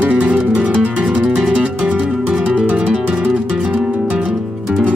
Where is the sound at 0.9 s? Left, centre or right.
Centre.